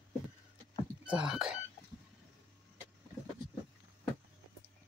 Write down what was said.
Так.